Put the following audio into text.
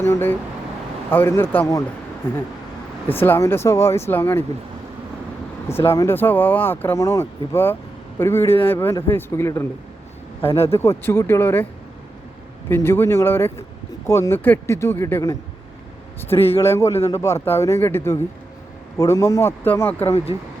പറഞ്ഞുകൊണ്ട് അവർ നിർത്താൻ പോകണ്ട. ഇസ്ലാമിന്റെ സ്വഭാവം ഇസ്ലാം കാണിക്കില്ല. ഇസ്ലാമിന്റെ സ്വഭാവം ആക്രമണമാണ്. ഇപ്പോൾ ഒരു വീഡിയോ ഞാനിപ്പോൾ എന്റെ ഫേസ്ബുക്കിലിട്ടിട്ടുണ്ട്. അതിനകത്ത് കൊച്ചു കുട്ടികളവരെ, പിഞ്ചു കുഞ്ഞുങ്ങളവരെ കൊന്ന് കെട്ടിത്തൂക്കിയിട്ടേക്കണേ. സ്ത്രീകളെയും കൊല്ലുന്നുണ്ട്, ഭർത്താവിനെയും കെട്ടിത്തൂക്കി, കുടുംബം മൊത്തം ആക്രമിച്ച്.